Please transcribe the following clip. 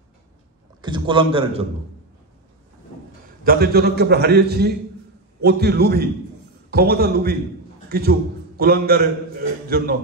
কিছু কুলাঙ্গারের জন্য। জাতির জনককে আমরা হারিয়েছি অতি লোভী, ক্ষমতা লোভী কিছু কুলাঙ্গারের জন্য।